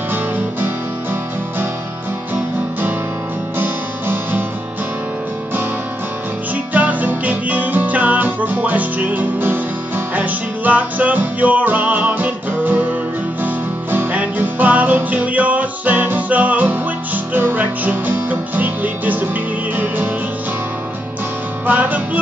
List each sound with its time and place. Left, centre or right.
3.5 s music: right
6.7 s music: centre
21.6 s music: right